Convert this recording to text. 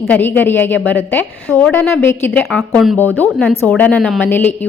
ಗರಿ ಗರಿಯಾಗೆ ಬರುತ್ತೆ. ಸೋಡಾನ ಬೇಕಿದ್ರೆ ಹಾಕ್ಕೊಳ್ಬೋದು. ನಾನು ಸೋಡಾನ ನಮ್ಮ ಮನೇಲಿ.